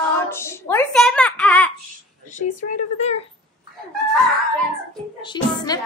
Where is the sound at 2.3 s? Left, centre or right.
Left.